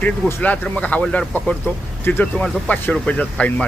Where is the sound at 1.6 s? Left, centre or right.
Left.